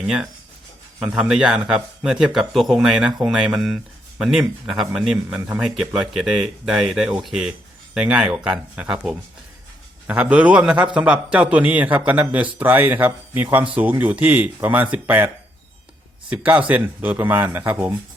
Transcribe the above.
เงี้ย มันทำได้ยากนะครับ เมื่อเทียบกับตัวโครงในนะโครงในมันนิ่มนะครับ มันนิ่มมันทำให้เก็บรอยเกล็ดได้โอเค ได้ง่ายกว่ากันนะครับผม นะครับโดยรวมนะครับสำหรับเจ้าตัวนี้นะครับกันดั้มเบสไตรนะครับมีความสูงอยู่ที่ประมาณ 18 19 เซนโดยประมาณนะครับผม